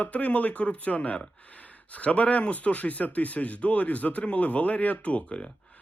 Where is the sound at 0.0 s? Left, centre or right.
Left.